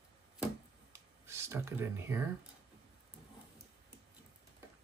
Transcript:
Stuck it in here.